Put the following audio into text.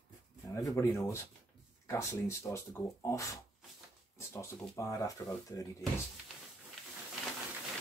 Now everybody knows gasoline starts to go off, it starts to go bad after about 30 days.